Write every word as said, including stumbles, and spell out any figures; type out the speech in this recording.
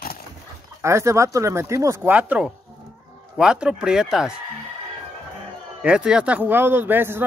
A este vato le metimos cuatro. Cuatro prietas. Este ya está jugado dos veces.